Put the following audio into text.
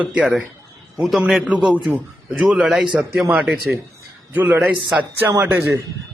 અત્યારે હું તમને એટલું કહું છું, જો લડાઈ સત્ય માટે છે, જો લડાઈ સાચા માટે છે.